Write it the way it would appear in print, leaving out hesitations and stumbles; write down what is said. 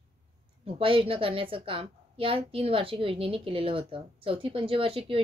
उपाययोजना करण्याचं काम या तीन वार्षिक योजनेने केलेलं होतं. चौथी पंचवार्षिक योजना.